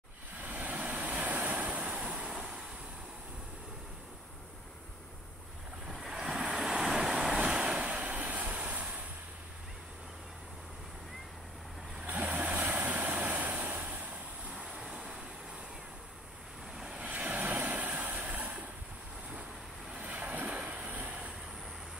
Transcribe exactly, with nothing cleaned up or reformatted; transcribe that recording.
(no speech)